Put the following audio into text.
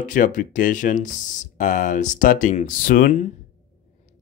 Lottery applications are starting soon.